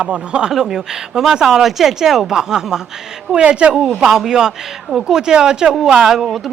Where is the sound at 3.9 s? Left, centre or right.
Centre.